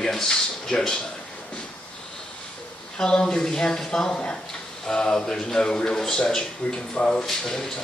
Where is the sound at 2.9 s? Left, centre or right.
Centre.